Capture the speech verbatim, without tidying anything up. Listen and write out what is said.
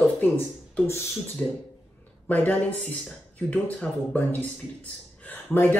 Of things to suit them. My darling sister, you don't have Ogbanje spirit. My.